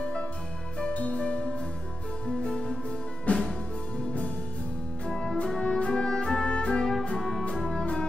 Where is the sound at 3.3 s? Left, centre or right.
Left.